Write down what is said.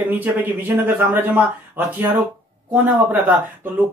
નીચે પૈકી વિજયનગર સામ્રાજ્યમાં હથિયારો કોના વપરાતા? તો.